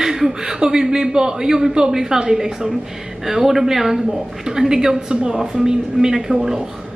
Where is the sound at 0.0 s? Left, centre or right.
Centre.